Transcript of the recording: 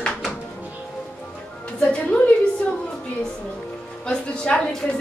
Затянули веселую песню, постучали.